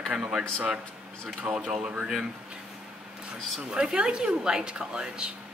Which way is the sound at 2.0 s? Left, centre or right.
Centre.